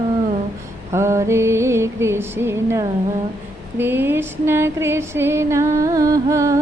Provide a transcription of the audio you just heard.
Hare Krishna Krishna Krishna.